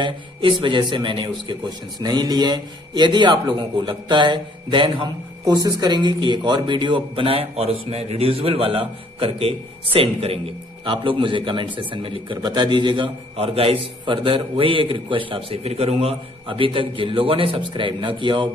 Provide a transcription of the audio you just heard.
है, इस वजह से मैंने उसके क्वेश्चंस नहीं लिए। यदि आप लोगों को लगता है then हम कोशिश करेंगे कि एक और वीडियो बनाएं और उसमें रिड्यूसिबल वाला करके सेंड करेंगे। आप लोग मुझे कमेंट सेक्शन में लिखकर बता दीजिएगा। और गाइस फर्दर वही एक रिक्वेस्ट आपसे फिर करूंगा, अभी तक जिन लोगों ने सब्सक्राइब ना किया हो।